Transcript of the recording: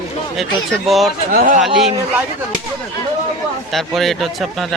এটা হচ্ছে বট হালিম, তারপরে এটা হচ্ছে আপনার।